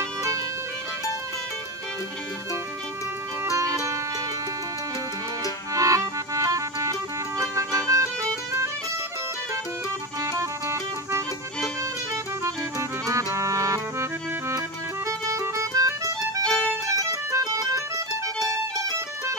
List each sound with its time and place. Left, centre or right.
3.4 s music: right
5.8 s music: right
10.2 s music: right
13.0 s music: right
15.0 s music: right
16.4 s music: centre
16.9 s music: right